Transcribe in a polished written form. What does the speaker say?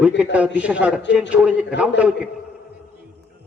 উইকেটটা দিশা change করে round the wicket.